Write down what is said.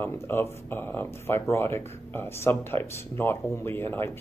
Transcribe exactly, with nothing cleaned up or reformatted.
of uh, fibrotic uh, subtypes, not only in I P.